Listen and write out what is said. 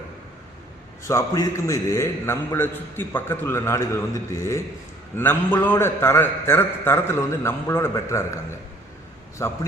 So அப்படி இருக்கும்போது நம்மளை சுற்றி பக்கத்தில் உள்ள நாடுகள் வந்துட்டு நம்மளோட தரத்தில் வந்து நம்மளோட பெட்டராக இருக்காங்க. ஸோ அப்படி.